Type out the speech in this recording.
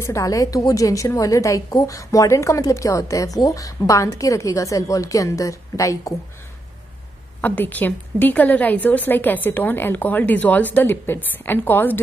से डाला है तो वो जेंशन वॉयलेट डाई को, मॉर्डेंट का मतलब क्या होता है, वो बांध के रखेगा सेल वॉल के अंदर डाई को। अब देखिए, decolorizers like acetone, alcohol dissolves the lipids and cause